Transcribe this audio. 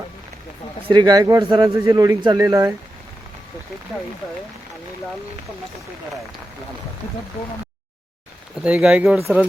श्री गायकवाड सरांचं जे लोडिंग चाललेलं आहे. 40 आहे आणि लाल 50 रुपये दर आहे. आता हे गायकवाड सरांचं.